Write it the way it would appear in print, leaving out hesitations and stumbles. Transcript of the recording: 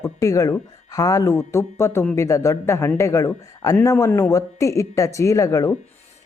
ಪುಟ್ಟಿಗಳು, ಹಾಲು ತುಪ್ಪ ತುಂಬಿದ ದೊಡ್ಡ ಹಂಡೆಗಳು, ಅನ್ನವನ್ನು ಒತ್ತಿ ಇಟ್ಟ ಚೀಲಗಳು.